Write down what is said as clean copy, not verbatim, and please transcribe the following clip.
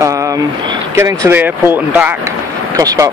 Getting to the airport and back costs about